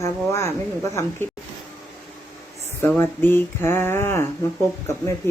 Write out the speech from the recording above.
เพราะว่าแม่พิมพ์ก็ทำคลิป สวัสดีค่ะ มาพบกับแม่พิมพ์